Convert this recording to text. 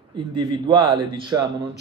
individuale, diciamo, non